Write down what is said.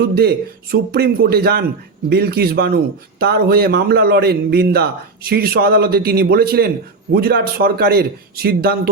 বিরুদ্ধে সুপ্রিম কোর্টে যান বিলকিস বানু। তার হয়ে মামলা লড়েন বৃন্দা। শীর্ষ আদালতে তিনি বলেছিলেন, গুজরাট সরকারের সিদ্ধান্ত।